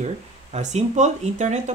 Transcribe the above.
A simple Internet of